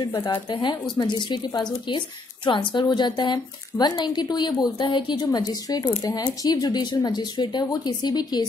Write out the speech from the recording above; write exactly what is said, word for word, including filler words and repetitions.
बताते हैं, उस मजिस्ट्रेट के पास वो केस ट्रांसफर हो जाता है। एक सौ बानवे ये बोलता है कि जो मजिस्ट्रेट होते हैं, chief judicial magistrate है, वो किसी भी केस।